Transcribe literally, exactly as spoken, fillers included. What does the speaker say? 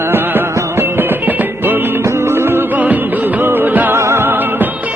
বন্ধু বন্ধু হলাম।